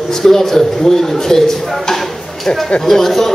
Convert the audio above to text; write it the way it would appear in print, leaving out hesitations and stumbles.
Let's go out to William and Kate. Although I thought